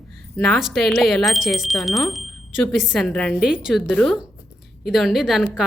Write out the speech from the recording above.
నా స్టైల్లో ఎలా చేస్తానో చూపిస్తాను రండి, చూద్దురు. ఇదండి దానికి.